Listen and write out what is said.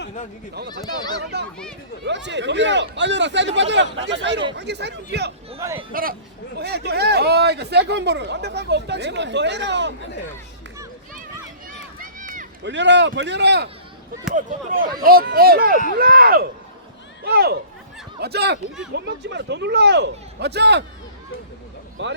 난 이게 나온다, 간다, 간다. 그렇지, 더 밀어. 빠져라, 사이드 빠져라. 관계 사이로, 관계 사이로 움직여. 따라. 또 해, 또 해. 아, 이거 세컨 볼을. 완벽한 거 없다 지금. 더 해라. 벌려라, 벌려라. 컨트롤, 컨트롤. Up, up. 눌러, 눌러. 어. 바짝, 공기 겁먹지 마라. 더 눌러. 바짝. 말해.